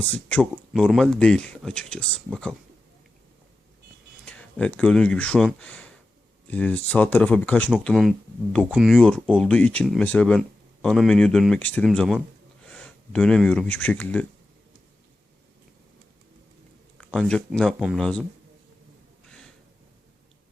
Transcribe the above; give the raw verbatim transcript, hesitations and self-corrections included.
Çok normal değil açıkçası. Bakalım. Evet, gördüğünüz gibi şu an e, sağ tarafa birkaç noktadan dokunuyor olduğu için mesela ben ana menüye dönmek istediğim zaman dönemiyorum hiçbir şekilde. Ancak ne yapmam lazım?